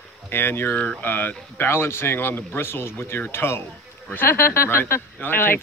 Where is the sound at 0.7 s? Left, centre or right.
Centre.